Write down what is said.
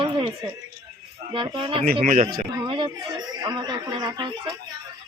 হয়েছে, যার কারণে আপনি হোমে যাচ্ছেন? হোমে যাচ্ছি, আমাকে ওখানে রাখা হচ্ছে।